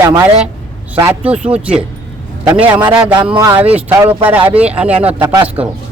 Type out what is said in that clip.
અમારે સાચું શું છે? તમે અમારા ગામમાં આવી સ્થળ ઉપર આવી અને એનો તપાસ કરો.